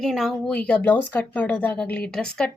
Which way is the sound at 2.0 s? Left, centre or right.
Centre.